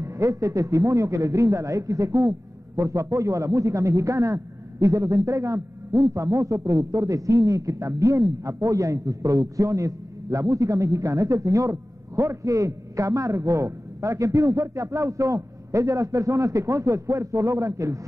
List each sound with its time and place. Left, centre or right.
0.0 s a man's voice: right
5.9 s a man's voice: right
6.1 s speech: right
6.6 s a man's voice: right
6.9 s a man's voice: right